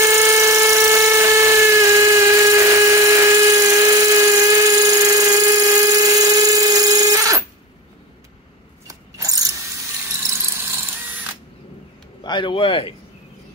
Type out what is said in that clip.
By the way,